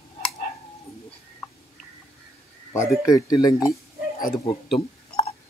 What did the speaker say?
പതുക്കെ ഇട്ടില്ലെങ്കിൽ അത് പൊട്ടും.